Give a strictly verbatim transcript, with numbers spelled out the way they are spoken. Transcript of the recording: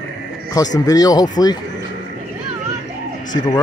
Custom video, hopefully. See if it works.